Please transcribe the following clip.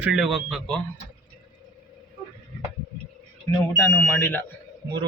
ಫೀಲ್ಡಿಗೆ ಹೋಗ್ಬೇಕು. ಇನ್ನೂ ಊಟನೂ ಮಾಡಿಲ್ಲ. 3.